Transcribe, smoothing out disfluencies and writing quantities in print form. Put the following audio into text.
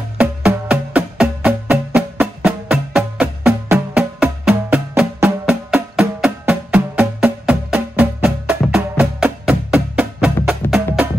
(no speech)